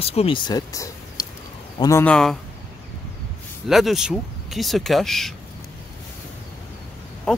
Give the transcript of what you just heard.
Ascomycètes. On en a là-dessous qui se cache en